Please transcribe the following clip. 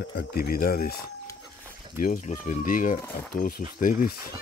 Actividades. Dios los bendiga a todos ustedes.